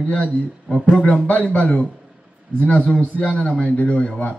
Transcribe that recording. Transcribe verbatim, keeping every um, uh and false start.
Wa programu mbalimbali zinazohusiana na maendeleo ya watu.